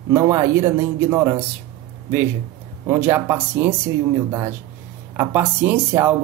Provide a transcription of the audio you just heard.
Não há ira nem ignorância. Veja, onde há paciência e humildade. A paciência é algo